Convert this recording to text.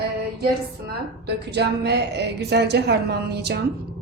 Yarısını dökeceğim ve güzelce harmanlayacağım.